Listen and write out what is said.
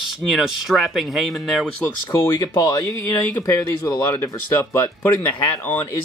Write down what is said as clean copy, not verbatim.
you know, strapping Heyman there, which looks cool. You could, you know, you could pair these with a lot of different stuff, but putting the hat on is